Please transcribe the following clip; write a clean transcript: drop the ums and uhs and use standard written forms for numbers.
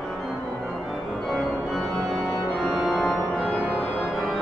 (no speech)